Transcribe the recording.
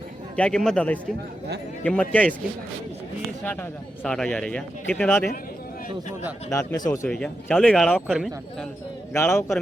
क्या कीमत दादा इसकी? कीमत क्या है इसकी? इसकी 60,000. 60,000 है क्या? कितने दांत है? 100 100 दांत. दांत में 100 100 है क्या? चालू है गाड़ा वक्कर में? चालू. गाड़ा वक्कर.